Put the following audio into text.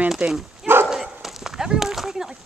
Thing. Yeah, but everyone's taking it like.